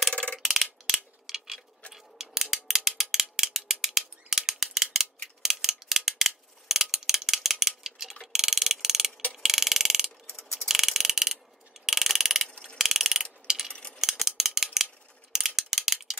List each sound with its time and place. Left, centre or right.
0.1 s mechanisms: left
0.4 s mechanisms: centre
2.0 s a sound: centre
2.5 s mechanisms: centre